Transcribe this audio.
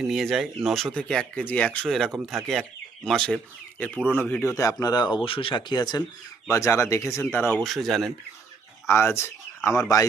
নিয়ে যায়। 900 থেকে 1 কেজি 100 এরকম থাকে এক মাসে। এর পুরনো ভিডিওতে আপনারা অবশ্যই সাক্ষী আছেন, বা যারা দেখেছেন তারা অবশ্যই জানেন। আজ আমার 22।